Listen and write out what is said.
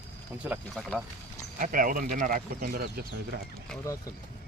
ಒಂದ್ಸಲ ಹಾಕ್ತೀನಿ, ಸಾಕಲ್ಲ? ಹಾಕ್ರಿ, ಅವ್ರೊಂದು ಏನಾರು ಹಾಕ್ಬೇಕಂದ್ರೆ ಅಬ್ಜೆಕ್ಷನ್ ಇದ್ರೆ ಹಾಕ್ರಿ. ಅವ್ರು ಹಾಕಲಿ.